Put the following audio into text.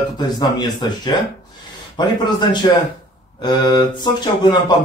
Tutaj z nami jesteście. Panie prezydencie, co chciałby nam pan